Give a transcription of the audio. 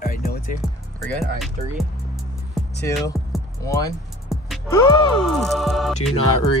All right, no one's here. We're good. All right, 3, 2, 1. Do not